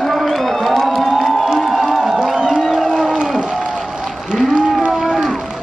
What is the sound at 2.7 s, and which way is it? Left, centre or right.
Cattle, centre.